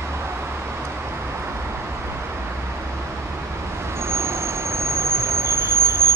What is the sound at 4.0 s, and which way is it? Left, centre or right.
Vehicle, right.